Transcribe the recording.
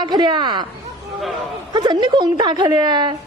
开的啊？他真的给我打开的。